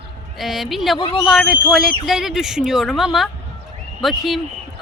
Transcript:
Bir lavabolar ve tuvaletleri düşünüyorum ama bakayım.